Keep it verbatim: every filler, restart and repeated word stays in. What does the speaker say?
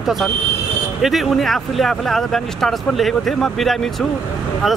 छन्। यदि उनी आफूले आफूलाई आज बिहान स्टाटस पनि लेखेको थिए, म बिरामी छु, आज।